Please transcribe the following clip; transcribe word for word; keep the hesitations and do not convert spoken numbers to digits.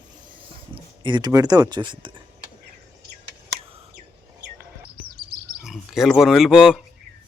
ఇది ఇటు పెడితే వచ్చేసిద్ది. వెళ్ళిపో, నువ్వు వెళ్ళిపో.